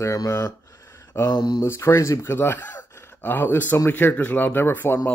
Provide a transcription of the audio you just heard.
There, man. It's crazy because I there's so many characters that I've never fought in my